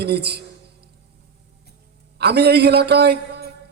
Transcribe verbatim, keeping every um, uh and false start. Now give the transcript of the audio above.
নিয়েছি। আমি এই এলাকায়।